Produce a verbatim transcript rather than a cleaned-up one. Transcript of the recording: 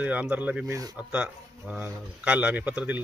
आमदाराला बी मी आत्ता अं, काल आम्ही पत्र दिलं.